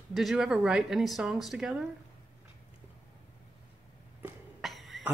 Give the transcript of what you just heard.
Did you ever write any songs together?